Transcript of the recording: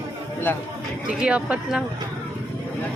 Ilang? Sige, apat lang.